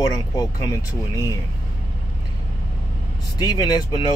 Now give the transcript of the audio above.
Quote unquote coming to an end. Stephen Espinoza.